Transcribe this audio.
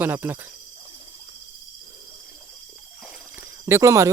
पण आपणाक डेकळो मार.